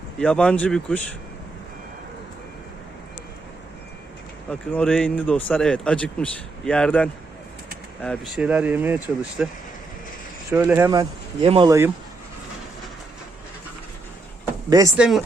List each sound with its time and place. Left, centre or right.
0.2 s speech: centre
4.4 s speech: centre
14.7 s speech: centre